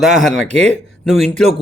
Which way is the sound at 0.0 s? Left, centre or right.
Centre.